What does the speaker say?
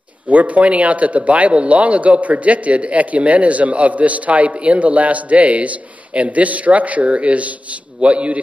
We're pointing out that the Bible long ago predicted ecumenism of this type in the last days, and this structure is what you'd